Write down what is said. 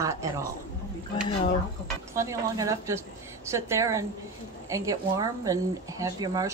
At all. Wow. Plenty long enough to sit there and get warm and have your marshmallows.